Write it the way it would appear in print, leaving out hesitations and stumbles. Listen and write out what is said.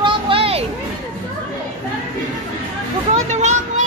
Wrong way. We're going the wrong way.